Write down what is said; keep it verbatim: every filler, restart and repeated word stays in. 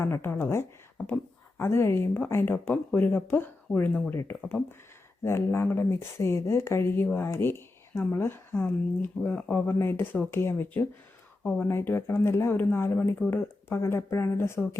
കേട്ടോ ഉള്ളത്. അപ്പം അത് കഴിയുമ്പോൾ അതിന്റെ ഒപ്പം ഒരു കപ്പ് ഉഴുന്നും കൂടി ഇട്ടു. അപ്പം ഇതെല്ലാം കൂടെ മിക്സ് ചെയ്ത് കഴുകി വാരി നമ്മൾ ഓവർനൈറ്റ് സോക്ക് ചെയ്യാൻ വെച്ചു. ഓവർനൈറ്റ് വെക്കണമെന്നില്ല, ഒരു നാല് മണിക്കൂർ പകൽ എപ്പോഴാണെങ്കിലും സോക്ക്.